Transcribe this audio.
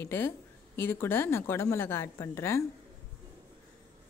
இது கூட நான் குடமிளகா ஆட் பண்ணுறேன்.